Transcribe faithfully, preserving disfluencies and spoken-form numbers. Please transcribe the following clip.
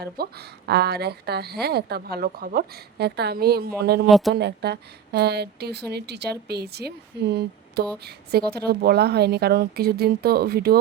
পারবো। আর একটা, হ্যাঁ, একটা ভালো খবর, একটা আমি মনের মতন একটা টিউশনি টিচার পেয়েছি। তো সে কথাটা বলা হয়নি, কারণ কিছুদিন তো ভিডিও।